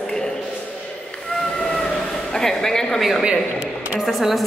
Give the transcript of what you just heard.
Ok, vengan conmigo, miren. Estas son las